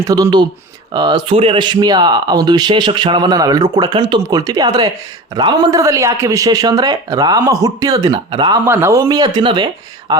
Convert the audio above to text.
ಇಂಥದ್ದೊಂದು ಸೂರ್ಯರಶ್ಮಿಯ ಆ ಒಂದು ವಿಶೇಷ ಕ್ಷಣವನ್ನು ನಾವೆಲ್ಲರೂ ಕೂಡ ಕಣ್ತುಂಬಿಕೊಳ್ತೀವಿ. ಆದರೆ ರಾಮ ಮಂದಿರದಲ್ಲಿ ಯಾಕೆ ವಿಶೇಷ ಅಂದರೆ, ರಾಮ ಹುಟ್ಟಿದ ದಿನ, ರಾಮ ನವಮಿಯ ದಿನವೇ ಆ